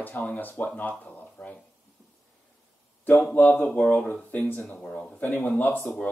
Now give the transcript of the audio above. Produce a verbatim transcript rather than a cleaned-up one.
Telling us what not to love, right? Don't love the world or the things in the world. If anyone loves the world,